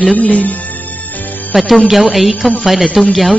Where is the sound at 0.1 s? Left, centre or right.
Left.